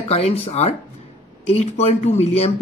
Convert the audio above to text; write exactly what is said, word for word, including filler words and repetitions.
Currents are eight point two milliampere.